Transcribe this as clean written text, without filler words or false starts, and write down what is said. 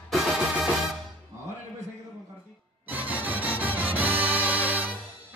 Ahora le pues, ahí quedó con Cartita.